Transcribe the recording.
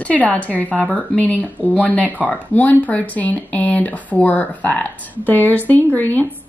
2 dietary fiber, meaning 1 net carb, 1 protein, and 4 fat. There's the ingredients.